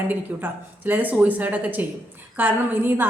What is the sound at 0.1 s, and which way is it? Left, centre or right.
A woman's voice, right.